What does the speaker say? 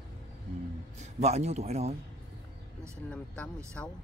Ừ. Vợ nhiêu tuổi rồi? Nó sinh năm 86.